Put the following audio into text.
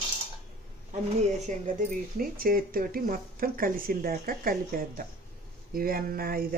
అన్నీ వేసాం కదా, వీటిని చేతితోటి మొత్తం కలిసిందాకా కలిపేద్దాం. ఇవన్న ఇది.